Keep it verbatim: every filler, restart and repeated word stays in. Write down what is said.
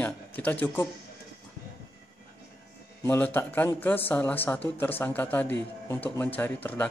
Kita cukup meletakkan ke salah satu tersangka tadi untuk mencari terdakwa.